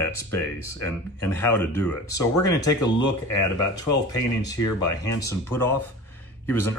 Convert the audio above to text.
That space and how to do it. So we're going to take a look at about 12 paintings here by Hanson Puthoff. He was an